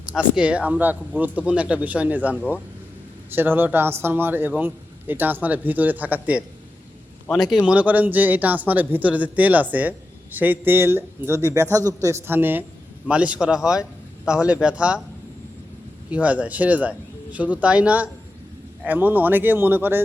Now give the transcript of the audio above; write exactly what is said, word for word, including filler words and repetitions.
আজকে আমরা খুব গুরুত্বপূর্ণ একটা বিষয় নিয়ে জানবো, সেটা হলো ট্রান্সফরমার এবং এই ট্রান্সফরমারের ভিতরে থাকা তেল। অনেকেই মনে করেন যে এই ট্রান্সফরমারের ভিতরে যে তেল আছে সেই তেল যদি ব্যথাযুক্ত স্থানে মালিশ করা হয় তাহলে ব্যথা কি হয়ে যায়, সেরে যায়। শুধু তাই না, এমন অনেকেই মনে করেন।